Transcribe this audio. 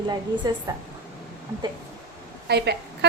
ఇలా గీసేస్తా, అంతే, అయిపోయా.